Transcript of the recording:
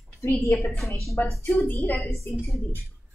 3D approximation, but 2D, that is in 2D.